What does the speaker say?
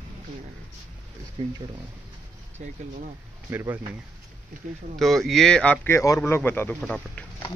Screenshot check कर लो ना, मेरे पास नहीं है। तो ये आपके और ब्लॉक बता दो फटाफट।